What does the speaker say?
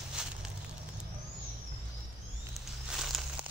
(no speech)